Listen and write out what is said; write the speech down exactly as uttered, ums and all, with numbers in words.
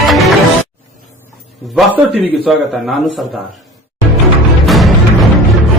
ವಾಸ್ತವ ಟಿವಿಗೆ ಸ್ವಾಗತ. ನಾನು ಸರ್ದಾರ್.